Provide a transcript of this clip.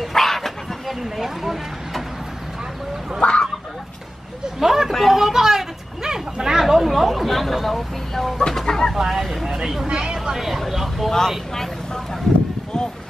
មកទៅមកមកនេះណាលងលង 1 គីឡូ 2 គីឡូ។ ផ្លែនេះ។ អូ។